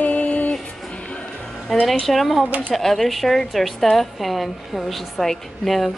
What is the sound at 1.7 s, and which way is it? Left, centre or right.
A woman's voice, centre.